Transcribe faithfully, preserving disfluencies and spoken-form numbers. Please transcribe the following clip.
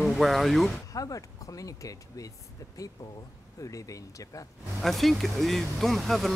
Where are you? How about communicate with the people who live in Japan? I think you don't have a